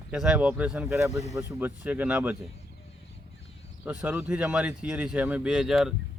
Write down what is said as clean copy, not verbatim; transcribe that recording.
કે સાહેબ, ઓપરેશન કર્યા પછી પશુ બચશે કે ના બચે? તો શરૂથી જ અમારી થિયરી છે. અમે 2000